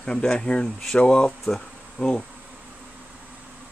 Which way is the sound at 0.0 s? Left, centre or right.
Centre.